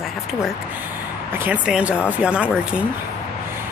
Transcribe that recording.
I have to work. I can't stand y'all if y'all not working.